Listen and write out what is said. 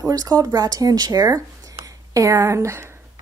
What is called rattan chair, and